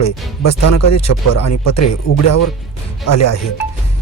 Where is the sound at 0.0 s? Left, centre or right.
Left.